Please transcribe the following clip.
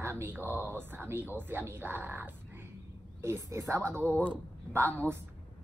Amigos, amigos y amigas, este sábado vamos.